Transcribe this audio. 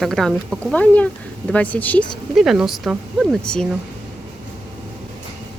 Грамів пакування 26,90 в одну ціну.